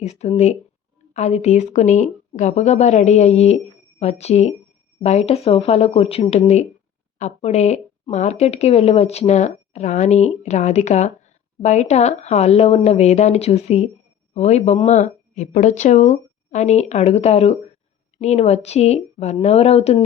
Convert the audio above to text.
ఇస్తుంది. అది తీసుకుని గబగబా రెడీ అయ్యి వచ్చి బయట సోఫాలో కూర్చుంటుంది. అప్పుడే మార్కెట్కి వెళ్ళి వచ్చిన రాణి, రాధిక బయట హాల్లో ఉన్న వేదాన్ని చూసి, ఓయ్ బొమ్మ, ఎప్పుడొచ్చావు అని అడుగుతారు. నేను వచ్చి 1 అవర్ అవుతుంది.